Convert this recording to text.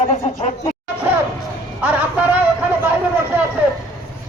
আর আপনারা এখানে বাইরে বসে আছেন।